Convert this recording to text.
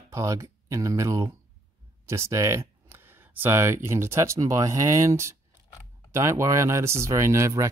Plug in the middle just there. So you can detach them by hand. Don't worry, I know this is very nerve-wracking.